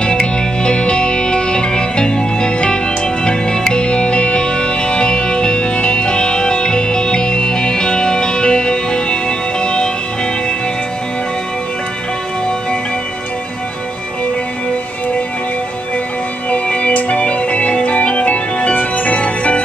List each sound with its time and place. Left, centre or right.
0.0 s music: centre
16.4 s music: left